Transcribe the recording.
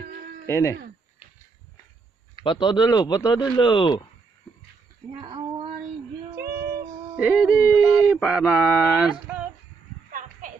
Ini. Foto dulu, foto dulu. Ya Allah, Rijo. Ini panas.